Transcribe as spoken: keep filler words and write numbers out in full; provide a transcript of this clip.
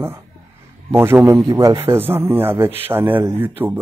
Bonjou menm ki pral fè zanmi avèk chanèl YouTube.